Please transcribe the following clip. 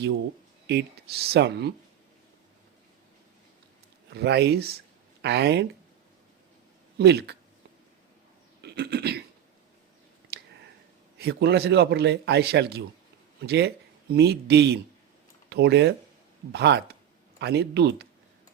Give it some rice and milk. हे कुणासाठी वापरलं आहे? I shall give म्हणजे मी देईन थोडं भात आणि दूध.